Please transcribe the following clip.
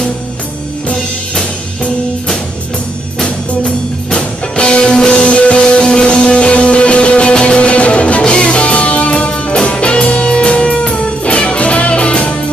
(no speech)